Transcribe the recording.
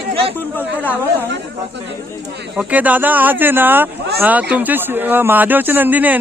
Okay दादा, आज आहे ना तुमचे महादेवचे नंदिनी आहे.